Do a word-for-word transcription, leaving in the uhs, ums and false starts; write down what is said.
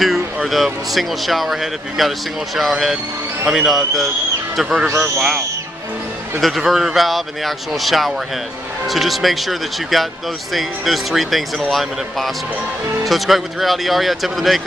Two, or the single shower head if you've got a single shower head. I mean, uh, the diverter, wow. The diverter valve and the actual shower head. So just make sure that you've got those things, those three things in alignment if possible. So it's Greg with Reality R E I Tip of the Day.